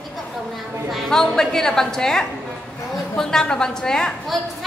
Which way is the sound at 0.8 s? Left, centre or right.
Centre.